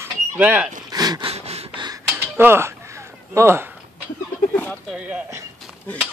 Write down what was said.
That. Oh. Oh. He's not there yet.